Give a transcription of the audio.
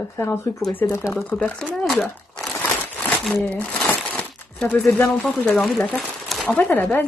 Faire un truc pour essayer de faire d'autres personnages. Mais ça faisait bien longtemps que j'avais envie de la faire. En fait, à la base,